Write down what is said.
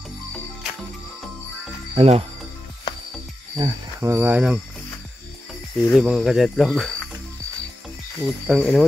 Ano? Yan, mga ng sili mga kajetlog. Putang ina mo.